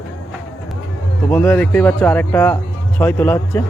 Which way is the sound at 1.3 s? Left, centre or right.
Centre.